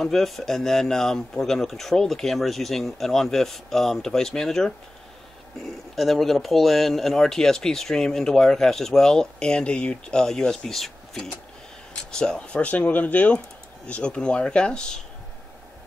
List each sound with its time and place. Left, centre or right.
0.0 s a man's voice: centre
5.9 s speech: centre